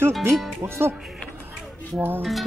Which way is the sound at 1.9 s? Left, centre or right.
Right.